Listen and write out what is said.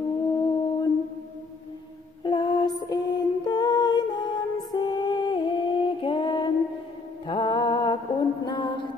Lass in deinem Segen Tag und Nacht.